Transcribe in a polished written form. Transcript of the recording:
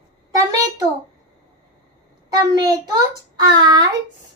Tomato. Tomatoes are